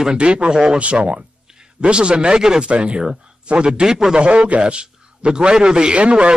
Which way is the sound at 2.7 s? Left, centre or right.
Right.